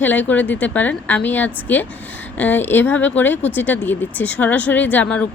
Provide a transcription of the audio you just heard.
সেলাই করে দিতে পারেন। আমি আজকে এভাবে করে কুচিটা দিয়ে দিচ্ছি সরাসরি জামার।